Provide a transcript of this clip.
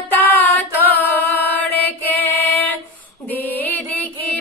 तोड़ के। दीदी की।